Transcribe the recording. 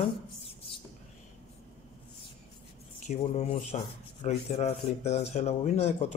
Aquí volvemos a reiterar la impedancia de la bobina de